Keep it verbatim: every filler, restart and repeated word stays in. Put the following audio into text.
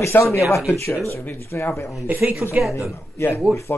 He's selling me a leopard shirt, so he's going to have it on his. If he could get them, yeah, he would.